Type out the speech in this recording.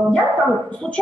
Я там случайно.